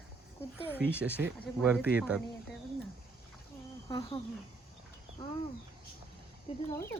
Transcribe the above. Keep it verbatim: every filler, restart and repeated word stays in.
Fish असे वरती येतात. पाणी येतंय बघ ना. हा, हा, हा. तिथे जाऊ.